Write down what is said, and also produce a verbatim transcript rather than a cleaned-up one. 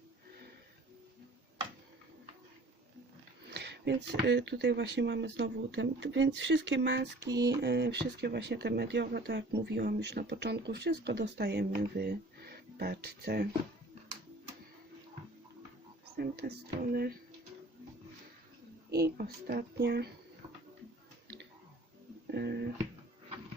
Więc tutaj właśnie mamy znowu ten, więc wszystkie maski, wszystkie właśnie te mediowe, tak jak mówiłam już na początku, wszystko dostajemy w paczce. Następne strony i ostatnia.